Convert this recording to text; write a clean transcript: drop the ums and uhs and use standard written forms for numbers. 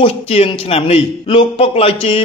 ស់ជាងឆ្នាំនេះ។ លោកពុកឡៃជី។